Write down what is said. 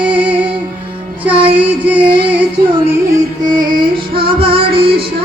চাই যে চলিতে সবারই।